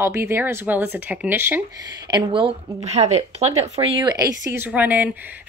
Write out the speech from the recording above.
I'll be there as well as a technician, and we'll have it plugged up for you, AC's running,